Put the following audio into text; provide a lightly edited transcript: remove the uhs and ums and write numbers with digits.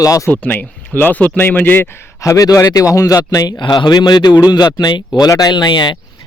Loss होत नाही. Loss होत नाही म्हणजे हवेद्वारे ते वाहून जात नाही, हवेमध्ये ते उडून जात नाही, व्हॉलाटाईल नाही आहे.